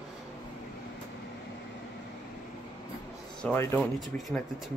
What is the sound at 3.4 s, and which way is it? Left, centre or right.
Speech, centre.